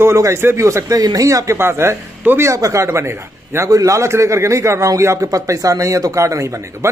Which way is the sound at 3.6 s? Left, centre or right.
Right.